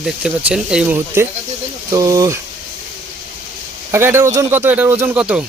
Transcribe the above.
দেখতে পাচ্ছেন এই মুহূর্তে। তো কাকা, এটার ওজন কত? এটার ওজন কত?